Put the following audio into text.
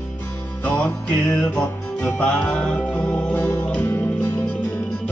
Don't give up the battle.